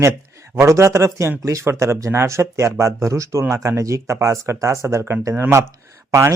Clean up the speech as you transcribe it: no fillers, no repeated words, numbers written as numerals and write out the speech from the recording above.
વડોદરા તરફથી અંકલેશ્વર તરફ જનાર છે. ત્યારબાદ ભરૂચ ટોલનાકા નજીક તપાસ કરતા સદર કન્ટેનરમાં પાણી.